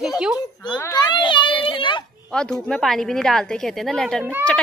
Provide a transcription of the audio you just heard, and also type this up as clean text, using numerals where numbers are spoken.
क्यों? और धूप में पानी भी नहीं डालते, कहते हैं ना लेटर में चटक।